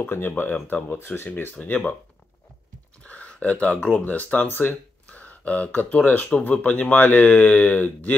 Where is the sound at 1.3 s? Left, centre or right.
Left.